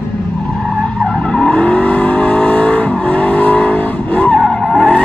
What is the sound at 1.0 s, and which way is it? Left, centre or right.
Vehicle, centre.